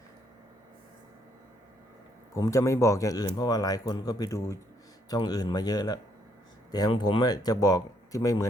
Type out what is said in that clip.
ผมจะไม่บอกอย่างอื่นเพราะว่าหลายคนก็ไปดู ช่องอื่นมาเยอะแล้ว แต่ของผมจะบอกที่ไม่เหมือน